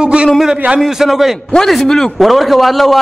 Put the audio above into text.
Inuu midab yahay miyuusan ogeyn? What is blue? Warwarka waad la.